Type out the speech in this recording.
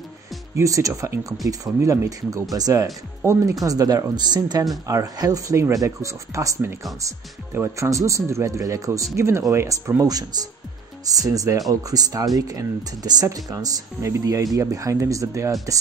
Usage of an incomplete formula made him go berserk. All Minicons that are on Synten are Hellflame Redecos of past Minicons. They were translucent red Redecos given away as promotions. Since they are all crystallic and Decepticons, maybe the idea behind them is that they are